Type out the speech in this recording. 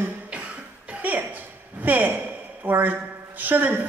Fit, or shouldn't.